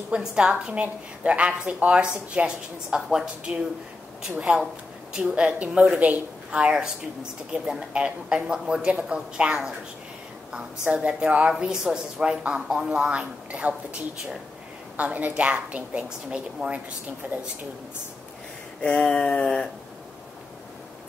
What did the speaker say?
Sequence document, there actually are suggestions of what to do to help to motivate higher students, to give them a more difficult challenge, so that there are resources right online to help the teacher in adapting things to make it more interesting for those students.